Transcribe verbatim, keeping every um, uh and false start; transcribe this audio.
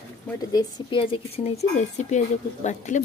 ମୁଁ ଏଠି ଦେଶୀ ପିଆଜ କିଛି ନେଇଛି। ଦେଶୀ ପିଆଜକୁ ବାଟିଲେ।